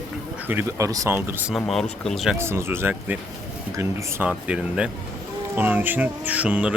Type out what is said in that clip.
Şöyle bir arı saldırısına maruz kalacaksınız özellikle gündüz saatlerinde. Onun için şunları